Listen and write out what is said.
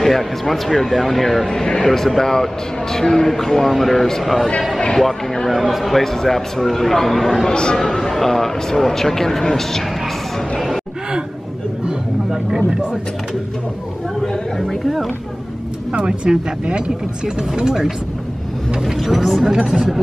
Yeah, because once we were down here, it was about 2 kilometers of walking around. This place is absolutely enormous. So we'll check in from the surface. Oh my goodness. There we go. Oh, it's not that bad. You can see the floors.